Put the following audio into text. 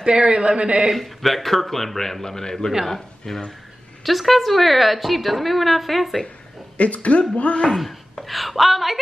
Berry lemonade. That Kirkland brand lemonade. Look at that. You know. Just because we're cheap doesn't mean we're not fancy. It's good wine. I